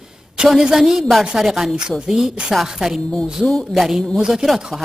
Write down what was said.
چانه‌زنی بر سر غنی‌سازی سخت‌ترین موضوع در این مذاکرات خواهد.